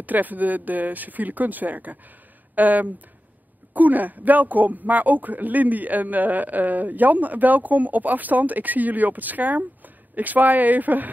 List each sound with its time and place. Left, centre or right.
0.0 s speech: right